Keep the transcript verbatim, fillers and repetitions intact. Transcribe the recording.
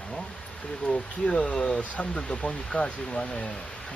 그리고 기어 선들도 보니까 지금 안에.